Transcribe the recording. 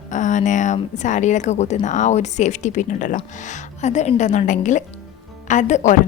പിന്നെ സാരിയിലൊക്കെ കുത്തുന്ന ആ ഒരു സേഫ്റ്റി പിന്നുണ്ടല്ലോ, അത് ഉണ്ടെന്നുണ്ടെങ്കിൽ അത്.